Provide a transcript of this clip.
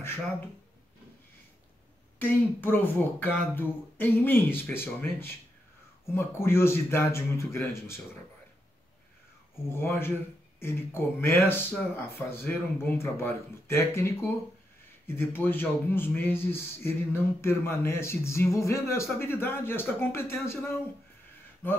Machado tem provocado, em mim especialmente, uma curiosidade muito grande no seu trabalho. O Roger, ele começa a fazer um bom trabalho como técnico e depois de alguns meses ele não permanece desenvolvendo esta habilidade, esta competência, não. Nós